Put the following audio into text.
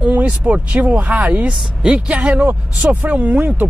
Um esportivo raiz e que a Renault sofreu muito.